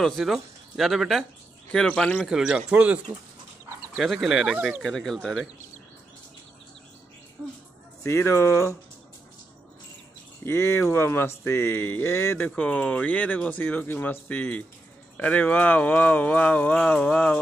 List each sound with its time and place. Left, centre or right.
0.0 s speech: centre
1.7 s speech: centre
2.2 s speech: centre
2.7 s speech: centre
4.0 s speech: centre
4.8 s speech: centre
8.0 s speech: left
10.4 s speech: left
12.4 s speech: centre